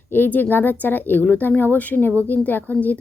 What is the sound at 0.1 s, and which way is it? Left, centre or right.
Speech, left.